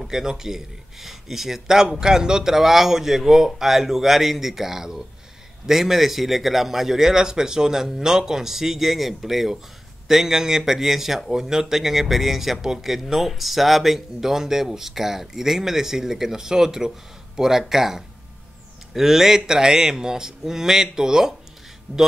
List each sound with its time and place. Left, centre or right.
0.0 s speech: centre
21.9 s speech: right